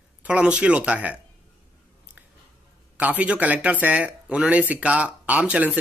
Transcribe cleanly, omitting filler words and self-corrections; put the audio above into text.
थोड़ा मुश्किल होता है। काफी जो कलेक्टर्स हैं उन्होंने सिक्का आम चलन से।